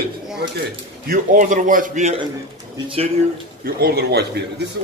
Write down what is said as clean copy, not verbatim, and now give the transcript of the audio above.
Yeah. Okay. You order white beer and he tell you you order white beer. This is.